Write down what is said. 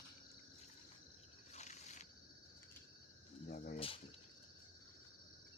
জায়গায় আছে।